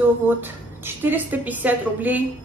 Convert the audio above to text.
Вот 450 рублей.